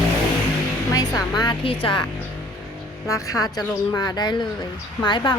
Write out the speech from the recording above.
ไม่สามารถที่จะ ราคาจะลงมาได้เลย ไม้บาง